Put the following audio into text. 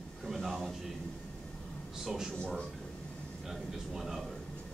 Criminology, social work, and I think there's one other.